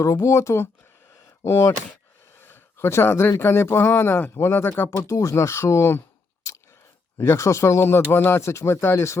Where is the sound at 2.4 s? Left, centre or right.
Left.